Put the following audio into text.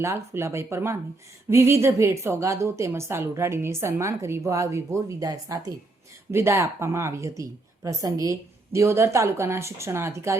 લાલ ફુલાભાઈ પરમારને વિવિધ ભેટ સોગાદો તેમજ શાલ ઓઢાડીને સન્માન કરી ભાવ વિભોર વિદાય સાથે વિદાય આપવામાં આવી હતી. પ્રસંગે દિયોદર તાલુકાના શિક્ષણાધિકારી.